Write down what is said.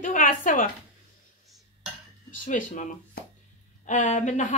دوقها على السوا. شويش ماما. من.